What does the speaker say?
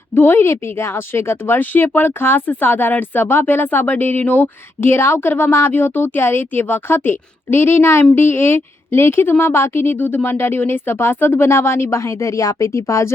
ધોઈને પી ગયા છે. ગત વર્ષે પણ ખાસ સાધારણ સભા પહેલા સાબર ડેરીનો ઘેરાવ કરવામાં આવ્યો હતો, ત્યારે તે વખતે ડેરીના એમડીએ લેખિતમાં બાકીની દૂધ મંડળીઓને સભાસદ બનાવવાની બાંહેધરી આપી હતી. ભાજપ.